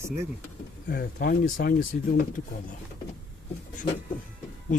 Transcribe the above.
Değil mi? Evet, hangisi hangisiydi unuttuk vallahi. Şu.